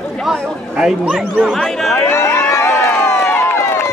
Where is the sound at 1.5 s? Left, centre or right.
Centre.